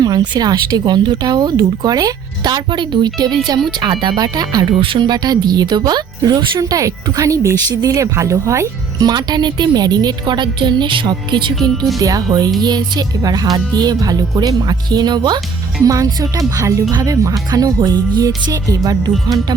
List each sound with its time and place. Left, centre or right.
0.0 s speech: right
6.6 s speech: right
7.7 s speech: right
7.9 s speech: right
9.0 s speech: right
11.9 s speech: right
15.8 s speech: right